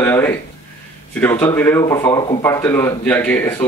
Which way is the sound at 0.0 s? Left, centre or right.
Centre.